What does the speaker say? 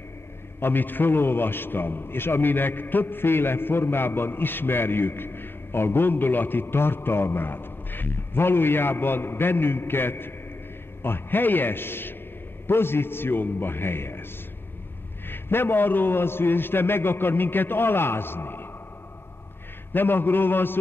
amit fölolvastam, és aminek többféle formában ismerjük a gondolati tartalmát, valójában bennünket a helyes pozíciónkba helyez. Nem arról van szó, hogy Isten meg akar minket alázni. Nem arról van szó,